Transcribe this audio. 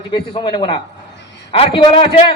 বেশি সময় নেব না। আর কি বলা আছে?